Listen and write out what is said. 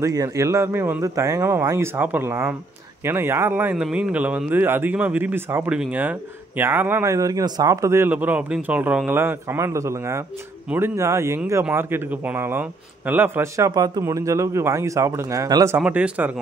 எல்லாருமே வந்து தயங்காமல் வாங்கி சாப்பிட்லாம். ஏன்னா யாரெல்லாம் இந்த மீன்களை வந்து அதிகமாக விரும்பி சாப்பிடுவீங்க, யாரெல்லாம் நான் இது வரைக்கும் நான் சாப்பிட்டதே இல்லை ப்ரோ அப்படின்னு சொல்கிறவங்களாம் கமெண்ட்டில் சொல்லுங்கள். முடிஞ்சால் எங்கே மார்க்கெட்டுக்கு போனாலும் நல்லா ஃப்ரெஷ்ஷாக பார்த்து முடிஞ்ச அளவுக்கு வாங்கி சாப்பிடுங்க. நல்லா செம்ம டேஸ்ட்டாக இருக்கும்.